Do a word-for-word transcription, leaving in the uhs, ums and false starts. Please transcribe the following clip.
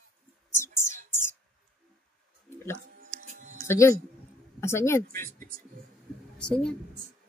Wala. Saan yan? Asan yan? Asan yan?